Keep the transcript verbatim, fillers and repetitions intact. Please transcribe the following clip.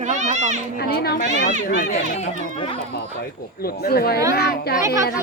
อันนี้น้องแพม สวยมากจ้าเอนะ